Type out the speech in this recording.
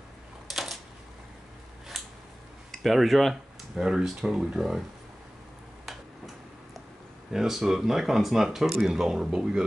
Battery dry? Battery's totally dry. Yeah, so Nikon's not totally invulnerable. We got